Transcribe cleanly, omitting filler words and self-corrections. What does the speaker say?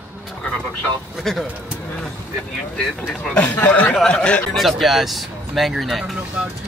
Grab a bookshelf. If you did, please one of those. What's up, guys? I'm Angry Nick.